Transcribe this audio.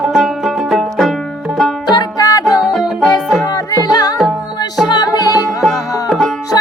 তোর কারণে ছাড়লাম সবই।